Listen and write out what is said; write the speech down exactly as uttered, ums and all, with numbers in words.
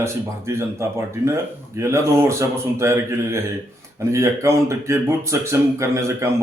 अशी भारतीय जनता पार्टीनं गेल्या दोन वर्षापासून तयार केलेली आहे आणि ही एक्कावन्न टक्के बूथ सक्षम करण्याचं काम.